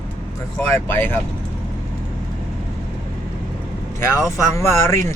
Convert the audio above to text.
ค่อยๆ ไปครับ แถวฝั่งวาริน